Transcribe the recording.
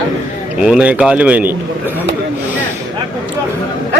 3.25 മേനി.